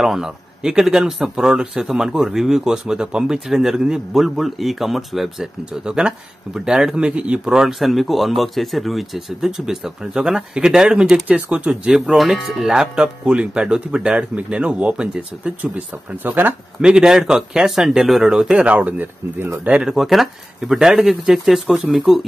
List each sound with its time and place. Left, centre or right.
0.0 s speech: centre
11.2 s speech: centre
16.8 s speech: centre
18.6 s speech: centre
19.9 s speech: centre